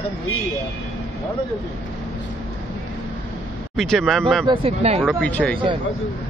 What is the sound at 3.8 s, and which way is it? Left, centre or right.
Speech, centre.